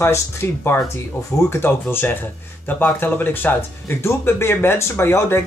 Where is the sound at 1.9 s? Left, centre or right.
Left.